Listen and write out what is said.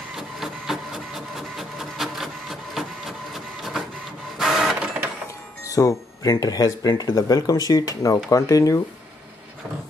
So printer has printed the welcome sheet. Now continue.